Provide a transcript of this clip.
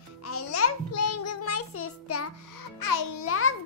I love playing with my sister. I love